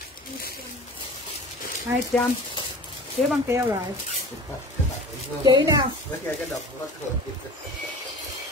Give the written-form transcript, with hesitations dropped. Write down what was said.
200. Thiếu băng keo rồi. Chị nào? Mới nghe cái đập nó cười.